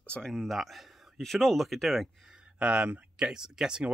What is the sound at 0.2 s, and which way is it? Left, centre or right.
Speech, centre.